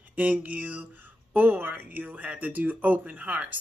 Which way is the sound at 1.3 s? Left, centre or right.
Right.